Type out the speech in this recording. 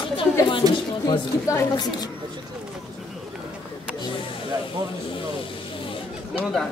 Ну да.